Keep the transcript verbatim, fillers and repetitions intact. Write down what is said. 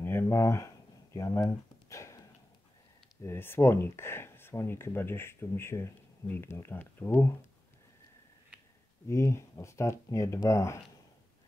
Nie ma. Diament. Słonik. Słonik chyba gdzieś tu mi się mignął. Tak, tu. I ostatnie dwa.